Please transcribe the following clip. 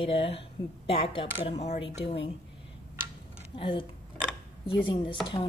To back up what I'm already doing as using this toner.